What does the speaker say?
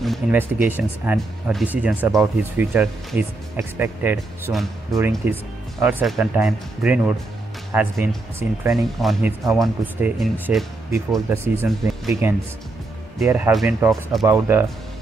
Investigations and decisions about his future is expected soon. During this uncertain time, Greenwood has been seen training on his own to stay in shape before the season begins. There have been talks about the